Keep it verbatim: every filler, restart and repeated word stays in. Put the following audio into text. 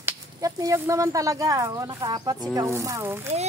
Kat niyog naman talaga, oh. Nakaapat si Kauma, oh.